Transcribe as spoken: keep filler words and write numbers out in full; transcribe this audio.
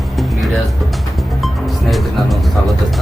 Media ಸ್ನೇಹಿತರಿಗೆ ನಾನು ಸ್ವಾಗತಿಸ್ತಾ.